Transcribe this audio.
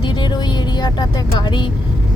মন্দিরের ওই এরিয়াটাতে গাড়ি।